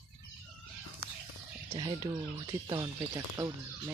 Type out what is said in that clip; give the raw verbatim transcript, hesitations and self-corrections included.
จะให้ดูที่ตอนไปจากต้นแม่